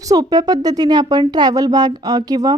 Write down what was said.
सोप्या पद्धतीने आपण ट्रॅव्हल बॅग किंवा